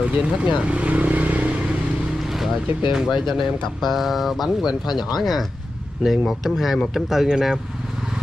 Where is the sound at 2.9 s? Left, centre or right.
Centre.